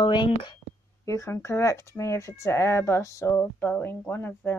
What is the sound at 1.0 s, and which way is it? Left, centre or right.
Speech, left.